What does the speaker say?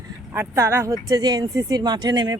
আর তারা হচ্ছে যে এনসিসির মাঠে নেমে।